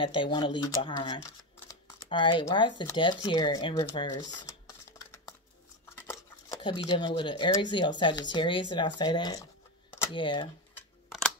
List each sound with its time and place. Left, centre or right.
0.0 s speech: centre
11.1 s scissors: centre